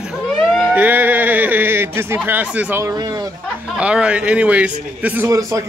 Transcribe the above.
Yay! Disney passes all around. All right, anyways, this is what it's like.